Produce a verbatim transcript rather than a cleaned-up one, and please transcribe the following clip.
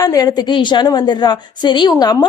அந்த இடத்துக்கு இஷானும் வந்துடுறான். சரி, உங்க அம்மா.